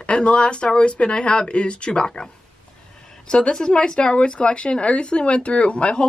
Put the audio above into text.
And the last Star Wars pin I have is Chewbacca. So this is my Star Wars collection. I recently went through my whole